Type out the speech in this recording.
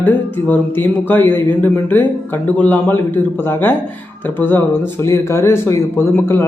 வரும் திமுக இதை வேண்டுமென்று கண்டுகொள்ளாமல் விட்டிருப்பதாக தற்போது அவர் வந்து சொல்லியிருக்காரு. ஸோ இது பொதுமக்கள்.